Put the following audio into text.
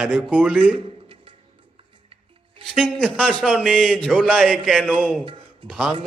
কোলে? সিংহাসনে ঝোলায় কেন ভাঙা?